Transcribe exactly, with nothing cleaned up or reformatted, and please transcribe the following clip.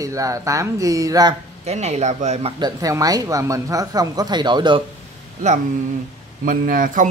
Thì là tám gi ga bai RAM. Cái này là về mặc định theo máy và mình không có thay đổi được, là mình không.